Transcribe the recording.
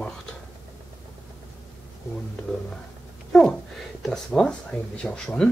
Macht. Und ja, das war's eigentlich auch schon.